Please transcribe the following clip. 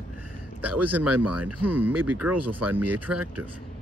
That was in my mind. Maybe girls will find me attractive.